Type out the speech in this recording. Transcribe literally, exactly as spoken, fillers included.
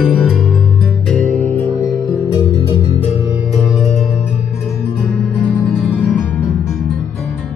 (no speech)